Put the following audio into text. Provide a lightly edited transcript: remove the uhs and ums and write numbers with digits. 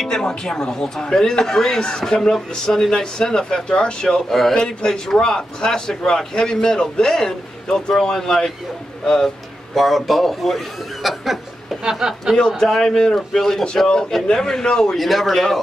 Keep them on camera the whole time. Benny the Breeze is coming up with the Sunday night send-off after our show. All right. Benny plays rock, classic rock, heavy metal. Then he'll throw in like Borrowed Bo. Neil Diamond or Billy Joel. You never know. You never know.